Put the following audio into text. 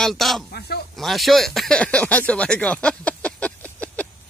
Mantap. Masuk. Masuk. Masuk Pak Eko.